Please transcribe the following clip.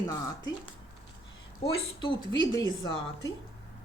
Ось тут відрізати.